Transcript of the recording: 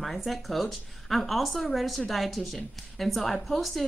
Mindset coach. I'm also a registered dietitian. And so I posted